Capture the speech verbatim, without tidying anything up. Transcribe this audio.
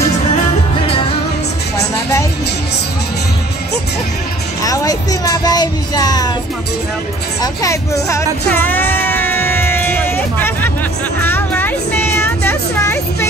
One of my babies. I always see my babies, y'all. That's my boo, Alex. Okay, boo. Okay. All right now. That's right.